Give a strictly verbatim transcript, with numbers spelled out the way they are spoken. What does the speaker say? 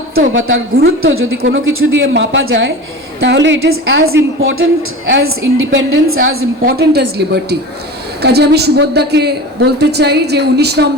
বা তার গুরুত্ব যদি কোনো কিছু দিয়ে মাপা যায়, তাহলে it is as important as independence, as important as liberty. কাজে আমি সুবোধদাকে বলতে চাই যে উনিশ নম্বর।